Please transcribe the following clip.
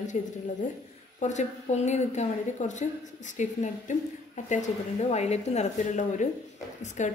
ചെയ്തിട്ടുള്ളത്. കുറച്ച് പൊങ്ങി നിൽക്കാൻ വേണ്ടിയിട്ട് കുറച്ച് സ്റ്റിഫ് നെറ്റും അറ്റാച്ച് ചെയ്തിട്ടുണ്ട്. വയലറ്റ് നിറത്തിലുള്ള ഒരു സ്കേർട്ട്.